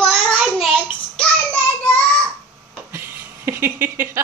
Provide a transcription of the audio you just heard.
For our next color.